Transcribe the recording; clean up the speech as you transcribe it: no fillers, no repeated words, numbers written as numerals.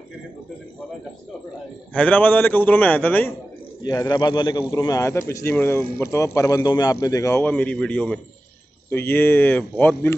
हैदराबाद वाले कबूतरों में आया था नहीं, ये हैदराबाद वाले कबूतरों में आया था पिछली मरतबा परबंदों में, आपने देखा होगा मेरी वीडियो में। तो ये बहुत।